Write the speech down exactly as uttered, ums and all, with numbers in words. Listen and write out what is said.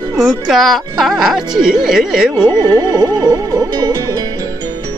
昔を。